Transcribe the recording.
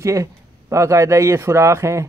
नीचे बाकायदा ये सुराख हैं।